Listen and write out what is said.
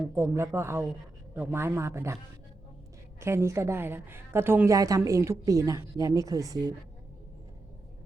กลมแล้วก็เอาดอกไม้มาประดับ แค่นี้ก็ได้แล้ว กระทงยายทำเองทุกปีนะยายไม่เคยซื้อ